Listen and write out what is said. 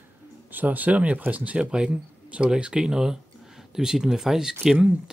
Så selvom jeg præsenterer brikken, så vil der ikke ske noget. Det vil sige, at den vil faktisk gemme.